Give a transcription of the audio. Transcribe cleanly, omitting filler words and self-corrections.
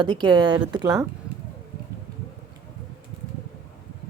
வதக்கி எடுத்துக்கலாம்.